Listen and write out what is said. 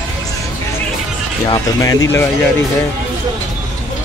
यहाँ पे मेहंदी लगाई जा रही है।